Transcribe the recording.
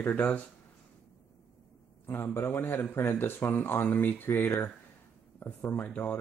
Does. But I went ahead and printed this one on the MiCreator for my daughter.